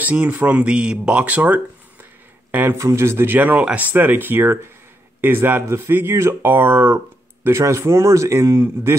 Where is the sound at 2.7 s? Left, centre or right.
Right.